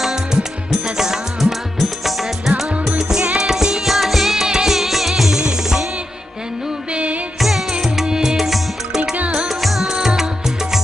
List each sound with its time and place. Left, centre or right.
0.0 s music: centre
3.0 s music: centre
6.9 s music: right
7.3 s music: centre